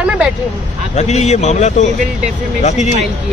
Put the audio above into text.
में बैठी हूँ। राखी जी, ये मामला तो राखी जी।